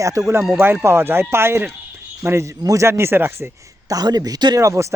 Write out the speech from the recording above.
এতগুলা মোবাইল পাওয়া যায়, পায়ের মানে মোজার নিচে রাখছে, তাহলে ভিতরের অবস্থা।